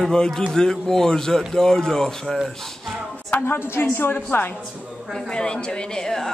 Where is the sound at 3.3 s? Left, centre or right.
Left.